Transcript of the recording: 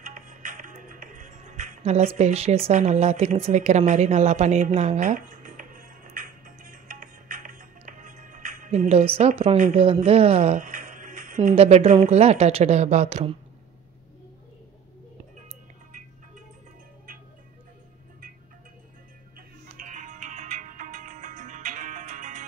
நல்லா ஸ்பேஷியஸாக நல்லா திங்ஸ் வைக்கிற மாதிரி நல்லா பண்ணியிருந்தாங்க. விண்டோஸு. அப்புறம் இது வந்து இந்த பெட்ரூம்குள்ளே அட்டாச்சு பாத்ரூம்.